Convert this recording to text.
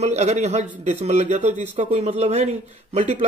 अगर यहाँ डेसिमल लग जाता है तो इसका कोई मतलब है नहीं, मल्टीप्लाई।